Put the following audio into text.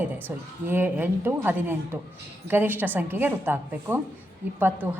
ಇದೆ. ಸೊ 8, 18 ಗರಿಷ್ಠ ಸಂಖ್ಯೆಗೆ ವೃತ್ತ ಹಾಕಬೇಕು. 20.